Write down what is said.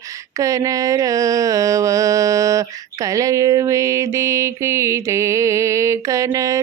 కనరావా, కలయ వేదికితే.